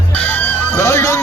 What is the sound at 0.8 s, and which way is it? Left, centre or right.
Music, left.